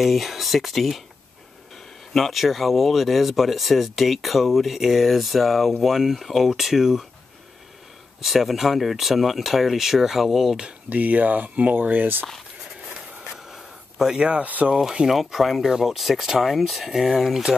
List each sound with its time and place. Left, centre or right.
0.0 s speech: centre
2.1 s speech: centre
8.2 s speech: centre
10.9 s speech: right
13.4 s a sound: centre
14.2 s speech: right
15.0 s speech: centre